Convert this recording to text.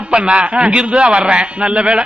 பண்ணா இங்கிருந்து தான் வர்றேன். நல்ல வேளை.